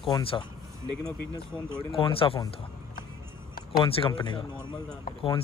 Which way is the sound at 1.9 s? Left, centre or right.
Centre.